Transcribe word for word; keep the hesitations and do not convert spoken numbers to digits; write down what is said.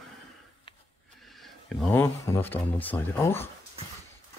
Genau, und auf der anderen Seite auch.